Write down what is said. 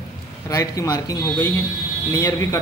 Right की marking हो गई है, नियर भी।